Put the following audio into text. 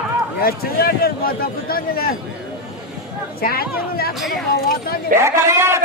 Accelerator తగ్గుతుంది, charging లేకుండా పోతుంది.